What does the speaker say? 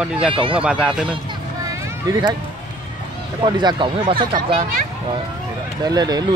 Con đi ra cổng là bà ra tới nơi. Đi đi khách. Các con đi ra cổng thì bà xách cặp ra. Rồi, để lui.